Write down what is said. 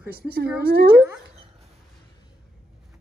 Christmas carols to Jack?